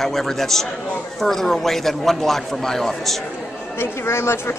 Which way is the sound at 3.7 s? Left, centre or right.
Left.